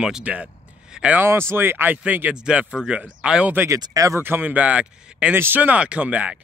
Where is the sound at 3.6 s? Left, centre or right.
Right.